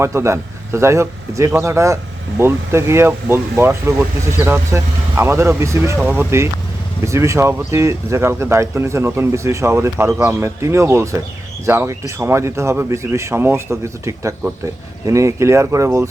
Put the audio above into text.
তো দেন। তো যাই হোক, যে কথাটা বলতে গিয়ে বলা শুরু করতেছি সেটা হচ্ছে আমাদেরও বিসিবি সভাপতি যে কালকে দায়িত্ব নিয়েছে, নতুন বিসিবি সভাপতি ফারুক আহমেদ, তিনিও বলছে যে আমাকে একটু সময় দিতে হবে বিসিবির সমস্ত কিছু ঠিকঠাক করতে। তিনি ক্লিয়ার করে বলছে।